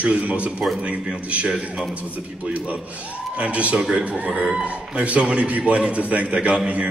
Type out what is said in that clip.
Truly the most important thing is being able to share these moments with the people you love. I'm just so grateful for her. There's so many people I need to thank that got me here.